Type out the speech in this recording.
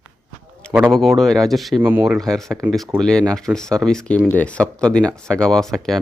Vadavathodu Rajarshi memorial higher secondary സ്കൂളിലെ national service സ്കീമിന്റെ സപ്തദിന സഹവാസ.